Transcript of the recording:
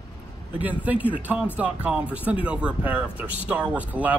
Again, thank you to Toms.com for sending over a pair of their Star Wars collab.